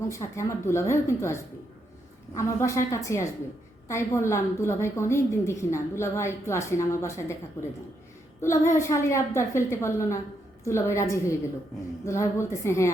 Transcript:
এবং সাথে আমার দুলাভাইও কিন্তু আসবে, আমার বাসার কাছে আসবে। তাই বললাম দুলাভাইকে অনেক দিন দেখি না, দুলাভাই একটু আসেন আমার বাসায় দেখা করে যান। দুলাভাইও শালির আবদার ফেলতে পারলো না, দুলাভাই রাজি হয়ে গেল। দুলাভাই বলতেছে হ্যাঁ।